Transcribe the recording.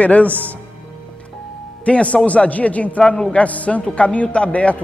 Esperança. Tem essa ousadia de entrar no lugar santo, o caminho está aberto.